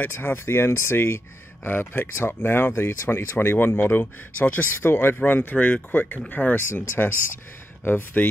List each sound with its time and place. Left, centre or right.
0.0 s speech: left
4.0 s speech: left
4.8 s speech: left
5.2 s speech: left